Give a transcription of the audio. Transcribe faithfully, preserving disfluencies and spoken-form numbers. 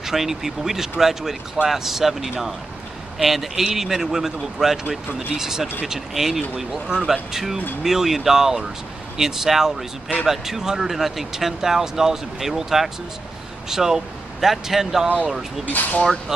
Training people. We just graduated class seventy-nine, and the eighty men and women that will graduate from the D C Central Kitchen annually will earn about two million dollars in salaries and pay about two hundred and I think ten thousand dollars in payroll taxes. So that ten dollars will be part of